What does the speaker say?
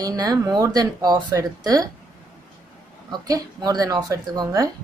லைனை மோர் தென் ஆஃப் எடுத்து, okay, more then of எடுத்துக்கோங்க.